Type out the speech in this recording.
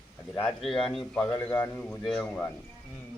అది రాత్రి కానీ పగలు కానీ ఉదయం కానీ.